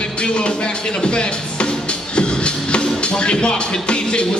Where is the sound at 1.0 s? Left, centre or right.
Left.